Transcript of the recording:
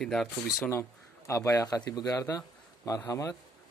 Дар тобистонам абая қати бигарда, марҳамат.